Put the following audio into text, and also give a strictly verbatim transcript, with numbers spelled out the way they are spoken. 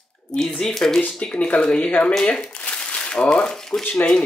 Easy Fevistick निकल गई है हमें ये, और कुछ नहीं।